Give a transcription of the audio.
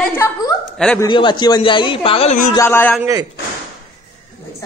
अरे वीडियो अच्छी बन जाएगी पागल, व्यूज ज्यादा आ जाएंगे।